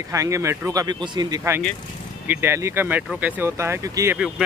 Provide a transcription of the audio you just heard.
दिखाएंगे, मेट्रो का भी कुछ सीन दिखाएंगे कि दिल्ली का मेट्रो कैसे होता है, क्योंकि अभी